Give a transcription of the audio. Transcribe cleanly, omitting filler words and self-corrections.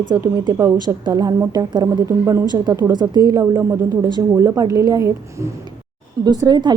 तुम्ही ते पाहू शकता. लहान मोठ्या आकारामध्ये तुम्ही बनवू शकता. थोडंसं तेल लावलं, मधून थोडेसे होलं पाडलेले आहेत. दुसरंही.